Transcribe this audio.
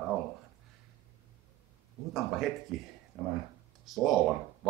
Ollaan. Puhutaanpa hetki tämän soolon.